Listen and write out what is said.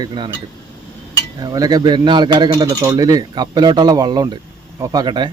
പറഞ്ഞിട്ട്. ഓലൊക്കെ വരുന്ന ആൾക്കാരൊക്കെ ഉണ്ടല്ലോ, തൊള്ളിൽ കപ്പലോട്ടുള്ള വെള്ളമുണ്ട്. ഓഫാക്കട്ടെ.